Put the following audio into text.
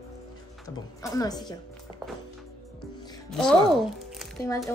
Tá bom. Oh, não, esse aqui, ó. Oh, tem mais.